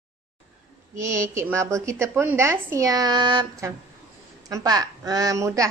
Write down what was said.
Yeay, kek marble kita pun dah siap. Nampak? Mudah.